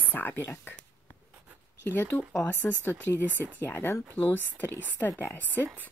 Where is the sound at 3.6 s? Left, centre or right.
Left.